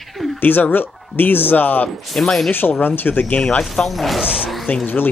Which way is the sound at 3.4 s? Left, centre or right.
Left.